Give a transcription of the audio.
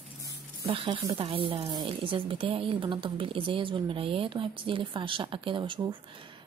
بخاخ بتاع الازاز بتاعي اللي بنضف بيه الازاز والمرايات، وهبتدي الف على الشقة كده وأشوف.